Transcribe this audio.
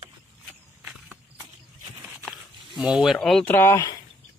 Mower Ultra.